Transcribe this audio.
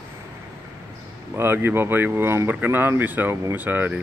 Bagi Bapak Ibu yang berkenan bisa hubungi saya di